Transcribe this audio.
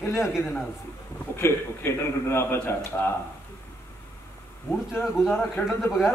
کھیلیا کیہدے نال سی؟ اوہ کھیڈن کھڈن آپاں چھڈ تا۔ ہن تیرا گزارا کھیڈن دے بغیر۔